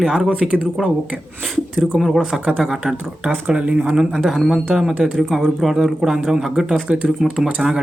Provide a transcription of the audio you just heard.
ಯಾರಿಗೋ ಸಿಕ್ಕಿದ್ರು ಕೂಡ ಓಕೆ. ತಿರುಕುಮಾರ್ ಕೂಡ ಸಖತ್ತಾಗಿ ಆಟ ಆಡಿದ್ರು ಟಾಸ್ಕ್ಗಳಲ್ಲಿ. ನೀವು ಅಂದರೆ ಹನುಮಂತ ಮತ್ತು ತ್ರಿವಿಕ್ರಮ್ ಅವರಿಬ್ಬರು ಆಡಿದಾಗಲೂ ಕೂಡ, ಅಂದರೆ ಒಂದು ಹಗ್ಗದ ಟಾಸ್ಕಲ್ಲಿ ತ್ರಿವಿಕ್ರಮ್ ತುಂಬ ಚೆನ್ನಾಗಿ.